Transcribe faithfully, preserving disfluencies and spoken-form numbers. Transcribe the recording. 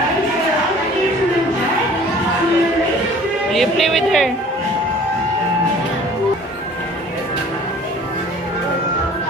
You play with her.